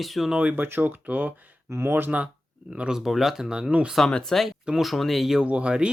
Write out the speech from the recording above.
Новий бачок, то можна розбавляти на, ну, саме цей, тому що вони є у вагарі.